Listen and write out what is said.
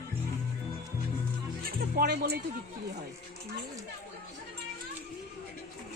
পরে বলেই তো বিক্রি হয়।